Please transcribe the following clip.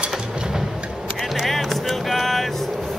Hand to hand still, guys.